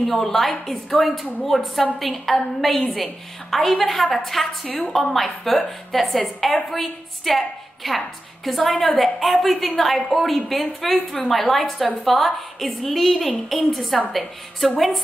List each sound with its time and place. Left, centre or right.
0.0 s a woman's voice: centre
4.6 s a woman's voice: left
5.1 s a woman's voice: centre